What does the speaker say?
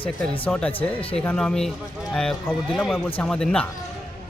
একটা রিসর্ট আছে, সেখানেও আমি খবর দিলাম, ওরা বলছে আমাদের না।